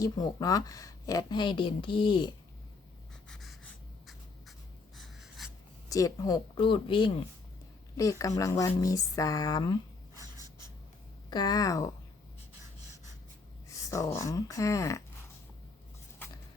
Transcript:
26 เนาะแอดให้เด่นที่ 7 6 รูดวิ่ง เลขกำลังวันมี 3 9 2 5